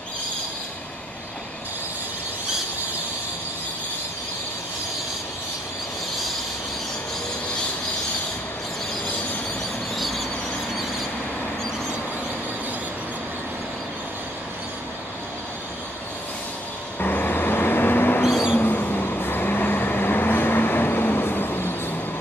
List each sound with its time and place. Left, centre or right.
9.9 s vehicle: centre
17.0 s vehicle: left